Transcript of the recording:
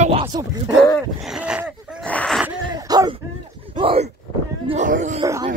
No.